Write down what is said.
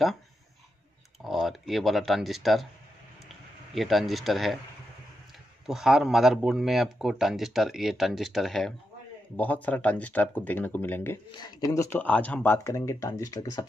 और ये वाला ट्रांजिस्टर, ये ट्रांजिस्टर है। तो हर मदरबोर्ड में आपको ट्रांजिस्टर, ये ट्रांजिस्टर है, बहुत सारा ट्रांजिस्टर आपको देखने को मिलेंगे। लेकिन दोस्तों आज हम बात करेंगे ट्रांजिस्टर के सबसे।